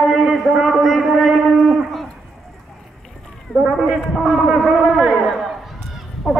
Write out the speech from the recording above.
Is dat even kijken. Dat is Amber van der Meijen. Of